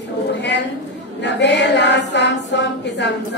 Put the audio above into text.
Hen, na vel a sang 10 kijam.